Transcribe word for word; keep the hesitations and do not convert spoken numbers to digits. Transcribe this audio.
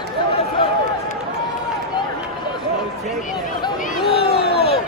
No takedown.